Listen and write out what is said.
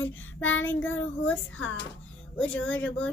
Riding on a horse, ha. Would you, boy?